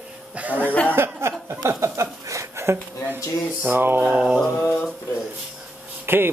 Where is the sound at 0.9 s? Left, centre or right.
Right.